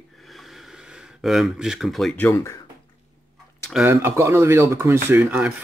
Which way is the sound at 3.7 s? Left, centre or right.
Centre.